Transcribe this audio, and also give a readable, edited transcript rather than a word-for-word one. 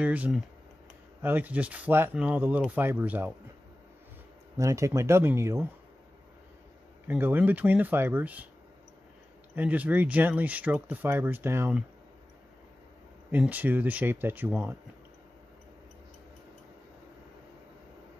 And I like to just flatten all the little fibers out. Then I take my dubbing needle and go in between the fibers and just very gently stroke the fibers down into the shape that you want.